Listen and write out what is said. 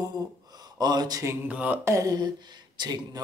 Og tænker alting.